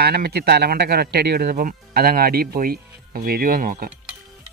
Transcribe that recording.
സാധനം വെച്ച് തലമണ്ടൊക്കെ ഒറ്റയടി എടുത്തപ്പം അതങ്ങ് അടിയിൽ പോയി. വരുമോ നോക്കാം.